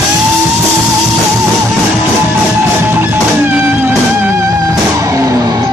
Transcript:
(no speech)